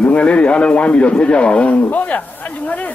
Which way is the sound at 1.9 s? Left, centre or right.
Left.